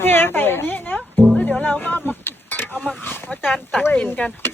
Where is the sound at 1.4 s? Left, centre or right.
Centre.